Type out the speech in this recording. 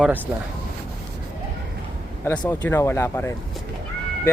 Oras na. Alas 8 na, wala pa rin.